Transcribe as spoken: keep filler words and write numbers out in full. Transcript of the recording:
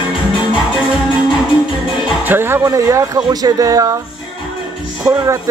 저희 학원에 예약하고 오셔야 돼요. 코로나.